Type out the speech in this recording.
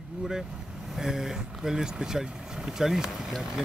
Figure, quelle specialistiche.